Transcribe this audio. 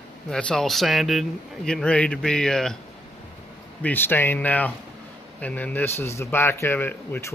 That's all sanded, getting ready to be stained now. And then this is the back of it, which